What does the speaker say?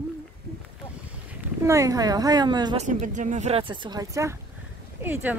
No i hajo, hajo, my już właśnie będziemy wracać, słuchajcie. I idziemy.